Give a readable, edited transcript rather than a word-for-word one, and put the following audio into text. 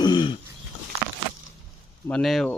Mane.